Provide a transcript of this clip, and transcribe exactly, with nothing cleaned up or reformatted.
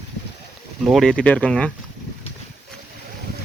Load ஏற்றிட்டே இருக்காங்க.